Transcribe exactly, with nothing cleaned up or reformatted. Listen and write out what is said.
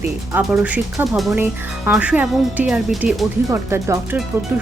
আবারও শিক্ষা ভবনে আসে এবং টিআরবিটি অধিকর্তা ডক্টর প্রত্যুষ।